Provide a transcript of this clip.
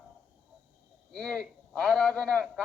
ఈ ఆరాధన.